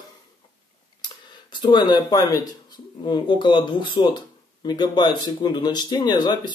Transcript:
Встроенная память около 200 мегабайт в секунду на чтение, запись.